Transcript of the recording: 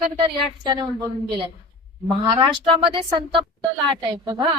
वाकणकर या ठिकाणी बोलून गेलाय. महाराष्ट्रामध्ये संतप्त लाट आहे बघा.